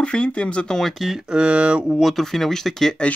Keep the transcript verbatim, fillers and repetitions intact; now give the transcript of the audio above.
Por fim, temos então aqui uh, o outro finalista, que é.